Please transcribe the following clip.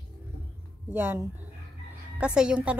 Yan. Kasi yung talong